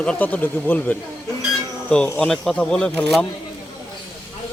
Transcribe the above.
ততটুকু বলবেন। তো অনেক কথা বলে ফেললাম।